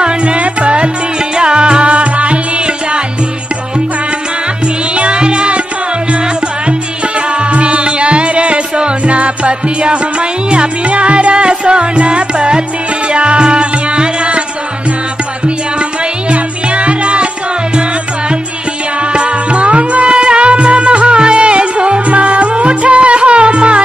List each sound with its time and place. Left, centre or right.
0.0 s music: right
1.3 s music: right
1.9 s music: right
4.9 s music: right
7.2 s music: right
15.4 s music: right
18.9 s music: right